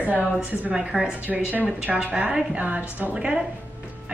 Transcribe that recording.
So this has been my current situation with the trash bag. Just don't look at it.